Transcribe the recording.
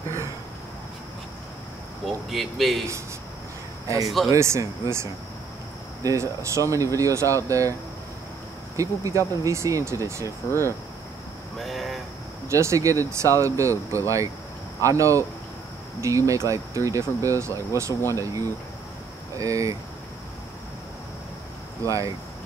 Won't get me. Hey, listen. There's so many videos out there. People be dumping VC into this shit, for real. Man. Just to get a solid build. But, like, I know, do you make, like, 3 different builds? Like, what's the one that you, like,